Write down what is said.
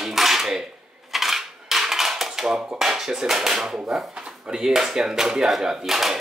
दी गई है। इसको आपको अच्छे से लगाना होगा और ये इसके अंदर भी आ जाती है।